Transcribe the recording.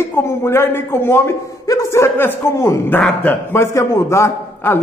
Nem como mulher, nem como homem, ele não se reconhece como nada, mas quer mudar a